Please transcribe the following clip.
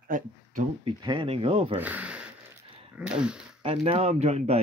Don't be panning over. And now I'm joined by